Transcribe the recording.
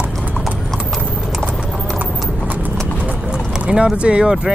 यिनीहरू चाहिँ यो ट्रेन।